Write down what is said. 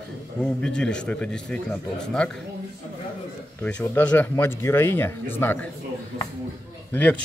Вы убедились, что это действительно тот знак. То есть вот даже мать-героиня знак легче.